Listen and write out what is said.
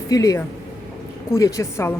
Філе куряче з салом.